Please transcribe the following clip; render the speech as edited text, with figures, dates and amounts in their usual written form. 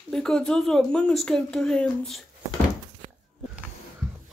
Because those are Among Us character hands.